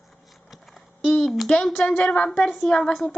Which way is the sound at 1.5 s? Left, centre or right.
Centre.